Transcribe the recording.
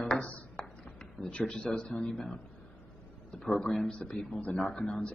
This? The churches I was telling you about? The programs, the people, the Narconons,